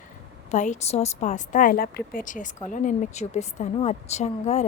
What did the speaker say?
White sauce pasta ఎలా prepare చేసుకోవాలో నేను మీకు చూపిస్తాను. అచ్చంగా.